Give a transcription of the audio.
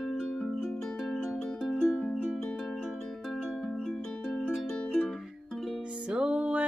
So.